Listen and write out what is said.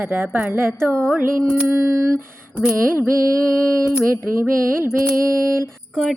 பல தோளின் வேல் வேல் வெற்றி வேல் வேல்.